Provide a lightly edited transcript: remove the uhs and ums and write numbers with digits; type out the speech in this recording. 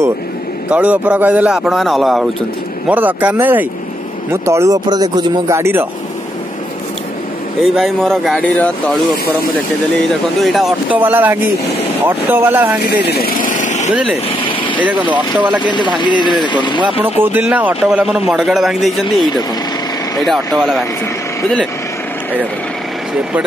ତଳୁ ଉପର କହିଦେଲେ ଆପଣମାନେ ଅଲଗା ଭାବୁଛନ୍ତି। ମୋର ଦରକାର ନାହିଁ ଭାଇ, ମୁଁ ତଳୁ ଉପର ଦେଖୁଛି ମୋ ଗାଡ଼ିର। ଏଇ ଭାଇ, ମୋର ଗାଡ଼ିର ତଳୁ ଉପର ମୁଁ ଦେଖେଇଦେଲି। ଏଇ ଦେଖନ୍ତୁ, ଏଇଟା ଅଟୋ ବାଲା ଭାଙ୍ଗି ଦେଇଥିଲେ, ବୁଝିଲେ? ଏଇ ଦେଖନ୍ତୁ, ଅଟୋ ବାଲା କେମିତି ଭାଙ୍ଗି ଦେଇଥିଲେ ଦେଖନ୍ତୁ। ମୁଁ ଆପଣଙ୍କୁ କହୁଥିଲି ନା, ଅଟୋ ବାଲା ମୋର ମଡଗାଡ଼ ଭାଙ୍ଗି ଦେଇଛନ୍ତି। ଏଇ ଦେଖନ୍ତୁ, ଏଇଟା ଅଟୋ ବାଲା ଭାଙ୍ଗିଛନ୍ତି, ବୁଝିଲେ? ଏଇ ଦେଖନ୍ତୁ ସେପଟେ।